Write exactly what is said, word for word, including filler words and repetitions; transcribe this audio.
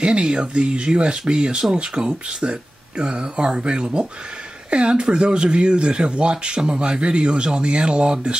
Any of these U S B oscilloscopes that uh, are available. And for those of you that have watched some of my videos on the analog to